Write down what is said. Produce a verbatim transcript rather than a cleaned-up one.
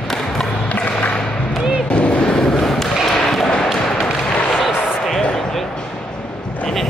So scary, dude.